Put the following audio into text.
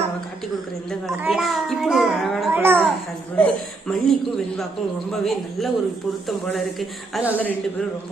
காட்டி கொடுக்குற இந்த காலத்துல இப்படி ஒரு அழகான குழந்தை, அது வந்து மல்லிக்கும் வெண்பாக்கும் ரொம்பவே நல்ல ஒரு பொருத்தம் போல இருக்கு. அதனால தான் ரெண்டு பேரும் ரொம்ப.